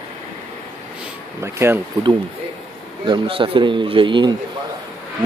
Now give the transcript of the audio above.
مكان القدوم للمسافرين اللي جايين.